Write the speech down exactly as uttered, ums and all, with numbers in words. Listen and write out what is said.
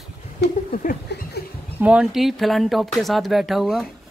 Monty फिलानटॉप के साथ बैठा हुआ।